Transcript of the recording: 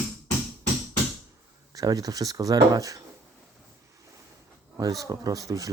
Trzeba będzie to wszystko zerwać, bo jest po prostu źle.